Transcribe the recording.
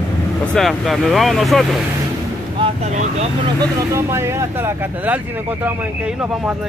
O sea, hasta donde vamos nosotros. Hasta donde vamos nosotros, nosotros vamos a llegar hasta la catedral. Si no encontramos en qué ir, nos vamos a tener